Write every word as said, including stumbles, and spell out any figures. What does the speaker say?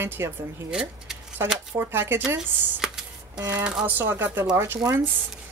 Plenty of them here. So I got four packages, and also I got the large ones.